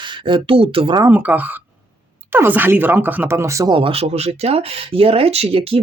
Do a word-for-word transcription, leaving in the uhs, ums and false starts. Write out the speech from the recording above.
Е, Тут в рамках, та взагалі в рамках, напевно, всього вашого життя є речі, які